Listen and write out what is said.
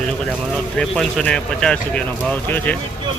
લોકો આ માલનો 5350 રૂપિયાનો ભાવ થયો છે.